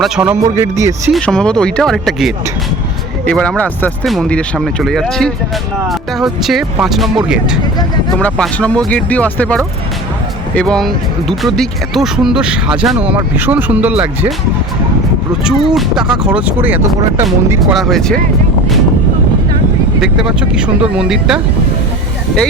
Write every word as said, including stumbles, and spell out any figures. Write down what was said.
আমরা ছ নম্বর গেট দিয়ে এসেছি, সম্ভবত ওইটাও আরেকটা গেট। এবার আমরা আস্তে আস্তে মন্দিরের সামনে চলে যাচ্ছি। এটা হচ্ছে পাঁচ নম্বর গেট। তোমরা পাঁচ নম্বর গেট দিয়েও আসতে পারো। এবং দুটো দিক এত সুন্দর সাজানো, আমার ভীষণ সুন্দর লাগছে। প্রচুর টাকা খরচ করে এত বড় একটা মন্দির করা হয়েছে। দেখতে পাচ্ছ কি সুন্দর মন্দিরটা। এই।